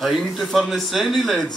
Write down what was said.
האם תפרנסני לעת?